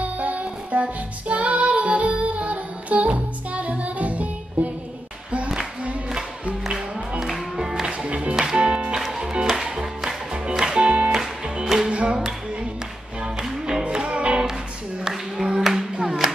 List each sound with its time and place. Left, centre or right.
0.0 s music: right
6.6 s music: centre
7.8 s music: right
8.4 s music: centre
10.8 s music: right
11.1 s music: centre
11.9 s music: right
13.4 s music: centre
13.9 s music: right
16.0 s music: centre